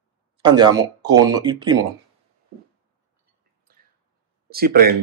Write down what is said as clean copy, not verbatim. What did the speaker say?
Andiamo con il primo. Si prende.